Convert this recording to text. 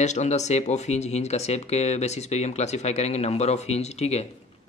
Based on the shape of hinge, hinge का shape के basis पे भी हम क्लासीफाई करेंगे, number of hinge, ठीक है।